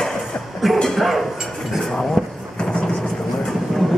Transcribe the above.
Can you follow? Is it still there?